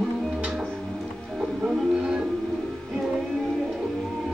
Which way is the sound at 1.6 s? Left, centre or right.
Centre.